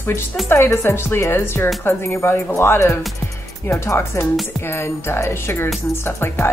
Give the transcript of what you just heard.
Which this diet essentially is. You're cleansing your body of a lot of, toxins and sugars and stuff like that.